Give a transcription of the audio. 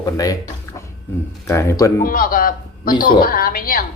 ปานใด ก็ให้เพิ่น ลุงน้อยก็เพิ่นโทรมาหาแม่เฮียง